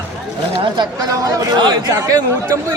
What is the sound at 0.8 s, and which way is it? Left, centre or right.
Speech, right.